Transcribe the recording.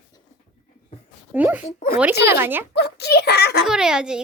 응? 머리카락 아니야? 꼭지야. 이걸 해야지.